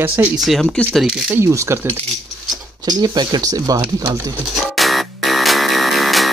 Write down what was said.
कैसे इसे हम किस तरीके से यूज़ करते थे। चलिए पैकेट से बाहर निकालते हैं।